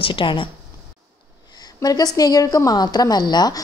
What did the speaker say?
വെച്ചിട്ടാണ്. മൃഗസ്നേഹികൾക്ക് മാത്രമല്ല,